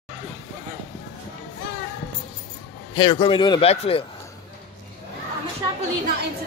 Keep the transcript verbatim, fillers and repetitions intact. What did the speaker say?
Hey, record me doing a backflip. On the trampoline, not into.